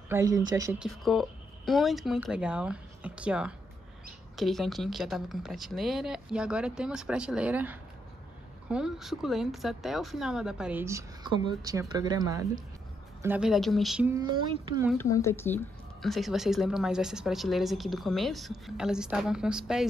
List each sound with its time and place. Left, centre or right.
0.1 s speech: centre
0.8 s speech: centre
14.3 s speech: centre
15.0 s speech: centre